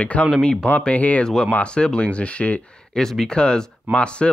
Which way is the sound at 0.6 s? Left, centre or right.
Left.